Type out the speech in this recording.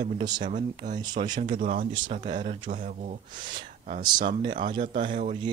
Windows 7 installation के दौरान इस तरह का एरर जो है वो सामने आ जाता है और ये।